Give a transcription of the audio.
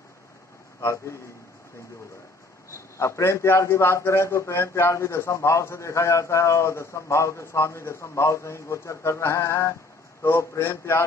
काफ़ी संयोग है। अब प्रेम प्यार की बात करें तो प्रेम प्यार भी दसम भाव से देखा जाता है और दसम भाव के स्वामी दसम भाव से ही गोचर कर रहे हैं, तो प्रेम प्यार।